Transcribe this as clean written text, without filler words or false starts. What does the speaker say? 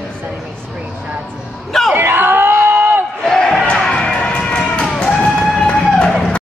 Sending me screenshots. No!